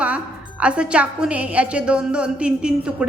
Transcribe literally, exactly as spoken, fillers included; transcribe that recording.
असं चाकूने याचे दोन दोन तीन तीन तुकडे.